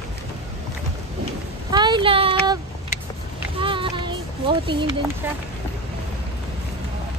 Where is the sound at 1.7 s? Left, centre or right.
Centre.